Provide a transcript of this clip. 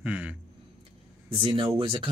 Zina uwezekano.